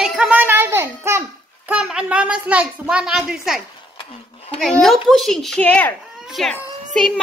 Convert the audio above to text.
Hey, come on, Ivan. Come. Come on Mama's legs. One other side. Okay, no pushing. Share. Share. Same.